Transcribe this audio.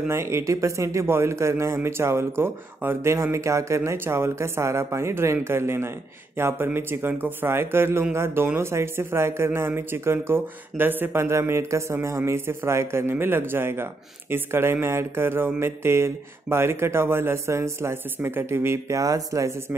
है 80% ही बॉईल करना है हमें चावल को। और then हमें क्या करना है, चावल का सारा पानी ड्रेन कर लेना है। यहाँ पर मैं चिकन को फ्राई कर लूँगा, दोनों साइड से फ्राई करना है हमें चिकन को। 10 से 15 मिनट का समय हमें इसे फ्राई करने में लग जाएगा। इस कढ़ाई में ऐड कर रहा हूँ मैं तेल, बारीक कटा हुआ लहसुन, स्लाइसेस में कटी हुई प्याज, स्लाइसेस में।